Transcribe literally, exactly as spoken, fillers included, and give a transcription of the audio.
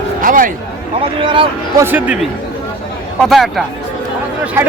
হ্যাঁ ভাই, আমাদের ওরা পঁচিশ দিবি কথা একটা, আমাদের ষাট।